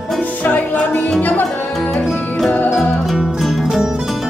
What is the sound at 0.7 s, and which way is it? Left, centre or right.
Music, centre.